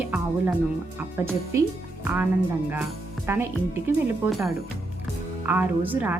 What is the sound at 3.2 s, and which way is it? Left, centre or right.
Speech, centre.